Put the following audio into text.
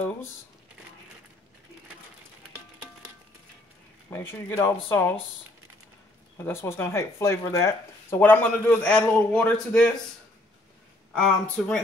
Make sure you get all the sauce. That's what's going to help flavor that. So what I'm going to do is add a little water to this to rinse.